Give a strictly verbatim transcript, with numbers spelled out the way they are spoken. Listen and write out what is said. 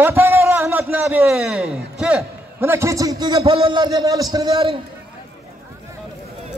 Otangga rahmat Nabi. Ke, mana kechikib kelgan polvonlarni ham olishtirib bering.